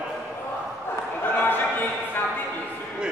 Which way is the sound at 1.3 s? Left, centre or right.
Left.